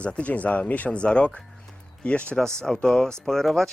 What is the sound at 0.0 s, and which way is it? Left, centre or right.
Speech, left.